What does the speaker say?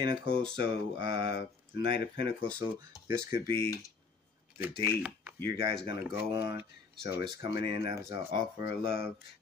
Pentacles, so the Knight of Pentacles, so this could be the date you guys are going to go on. So it's coming in as an offer of love.